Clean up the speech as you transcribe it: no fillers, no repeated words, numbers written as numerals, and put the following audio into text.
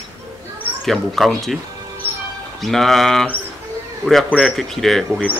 Kiambu County, na ũrĩa kũrekĩkire.